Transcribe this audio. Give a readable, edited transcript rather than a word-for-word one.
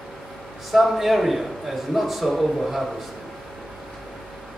Some area is not so over-harvested.